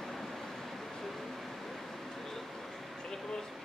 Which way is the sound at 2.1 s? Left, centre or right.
Centre.